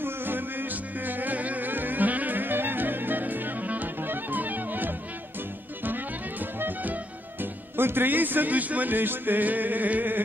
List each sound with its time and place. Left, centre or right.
0.0 s music: right
6.4 s music: right
7.7 s speech: right